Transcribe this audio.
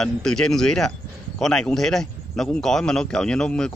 Từ trên xuống dưới đấy ạ. Con này cũng thế đây, nó cũng có mà nó kiểu như nó.